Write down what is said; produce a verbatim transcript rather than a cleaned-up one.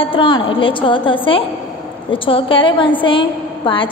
ત્રણ એટલે છ થશે. તો છ ક્યારે બનશે? પાંચ.